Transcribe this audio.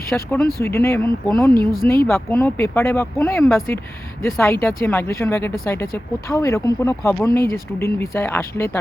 বিশ্বাস করুন, সুইডেনে এমন কোনো নিউজ নেই বা কোনো পেপারে বা কোনো এম্বাসির যে সাইট আছে, মাইগ্রেশন ভ্যাকেটের সাইট আছে, কোথাও এরকম কোনো খবর নেই যে স্টুডেন্ট ভিসায় আসলে তার।